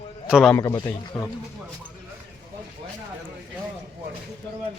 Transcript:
ચલો, આમાં બતાવીએ થોડોક.